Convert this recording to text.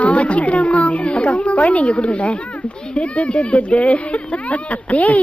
வச்சுக்கிறேம்மா. அக்கா, குழந்தைங்க கொடுங்களேன். டேய்.